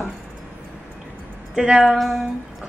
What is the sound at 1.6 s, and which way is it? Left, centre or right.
Speech, centre.